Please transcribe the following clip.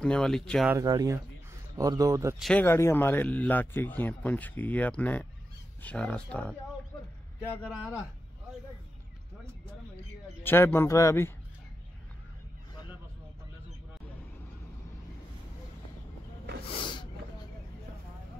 अपने वाली 4 गाड़ियाँ और 2 उधर 6 गाड़ियाँ हमारे इलाके की हैं पुंछ की। ये अपने शाहरास्ता क्या करा रहा चाय बन रहा है अभी।